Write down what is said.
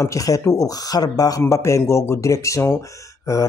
Ci xeetu xar baax Mbappé ngoogu direction.